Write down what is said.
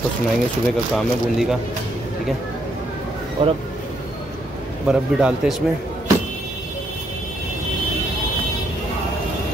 तो सुनाएंगे, सुबह का काम है बूंदी का, ठीक है। और अब बर्फ़ भी डालते हैं इसमें।